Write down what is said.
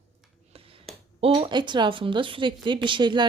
O etrafımda sürekli bir şeyler.